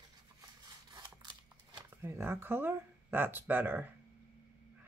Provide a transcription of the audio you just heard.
Okay, that color, that's better.